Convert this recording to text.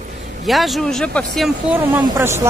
Я же уже по всем форумам прошла.